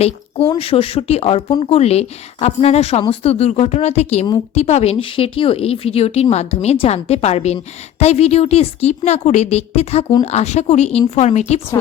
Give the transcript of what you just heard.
কোন শস্যটি অর্পণ করলে আপনারা সমস্ত দুর্ঘটনা থেকে মুক্তি পাবেন সেটিও এই ভিডিওটির মাধ্যমে জানতে পারবেন। তাই ভিডিওটি স্কিপ না করে দেখতে থাকুন, আশা করি ইনফরমেটিভ।